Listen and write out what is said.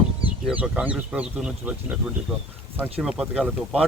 ఈ యొక్క కాంగ్రెస్ ప్రభుత్వం నుంచి వచ్చినటువంటి సంక్షేమ పథకాలతో పాటు.